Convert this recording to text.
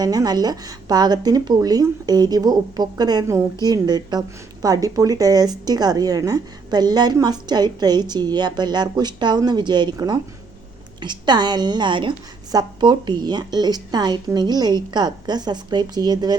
തന്നെ നല്ല പാകത്തിന് പുളിയും എരിവും ഉപ്പൊക്കെ ഞാൻ നോക്കിയിട്ടുണ്ട് കേട്ടോ. അപ്പോൾ അടിപൊളി ടേസ്റ്റ് കറിയാണ്. അപ്പോൾ എല്ലാവരും മസ്റ്റായി ട്രൈ ചെയ്യുക. അപ്പോൾ എല്ലാവർക്കും ഇഷ്ടമാവുമെന്ന് വിചാരിക്കണം. ഇഷ്ടമായ എല്ലാവരും സപ്പോർട്ട് ചെയ്യുക. ഇഷ്ടമായിട്ടുണ്ടെങ്കിൽ ലൈക്ക് ആക്കുക, സബ്സ്ക്രൈബ് ചെയ്യുക. ഇതുവരെ.